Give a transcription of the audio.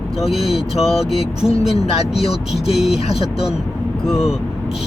저기 국민 라디오 DJ 하셨던 그.